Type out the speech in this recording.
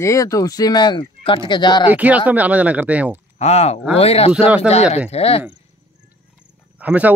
जी, तो उसी में कट के जा रहा। एक ही रास्ता में आना जाना करते हैं वो? हाँ, वही। दूसरा रास्ता में जाते हैं हमेशा।